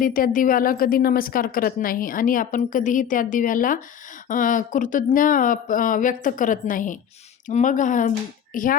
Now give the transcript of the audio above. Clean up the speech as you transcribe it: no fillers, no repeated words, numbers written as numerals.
त्या दिव्याला कधी नमस्कार करत नाही आणि आपण कधीही त्या दिव्याला कृतज्ञता व्यक्त करत नाही. मग ह्या.